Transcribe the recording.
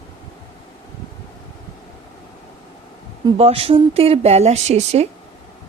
বসন্তের বেলা শেষে।